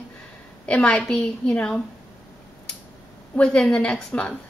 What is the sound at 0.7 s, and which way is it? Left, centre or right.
A woman's voice, centre.